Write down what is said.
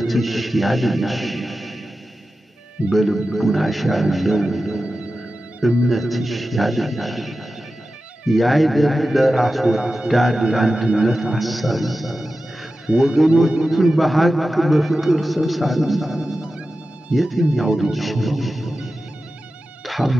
እምነትሽ ያድንሽ፣ በልቡናሽ ያለው እምነትሽ ያድንሽ። ያይደለ ራስ ወዳድ ለአንድነት አሳቢ፣ ወገኖቹን በሐቅ በፍቅር ሰብሳቢ፣ የትኛው ልጅሽ ነው?